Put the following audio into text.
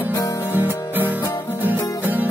(no speech)